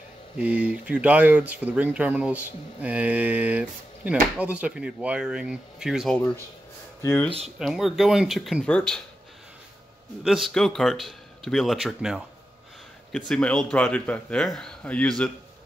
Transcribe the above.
A few diodes for the ring terminals, you know, all the stuff you need, wiring, fuse holders, fuse, and we're going to convert this go-kart to be electric now. You can see my old project back there. I use it.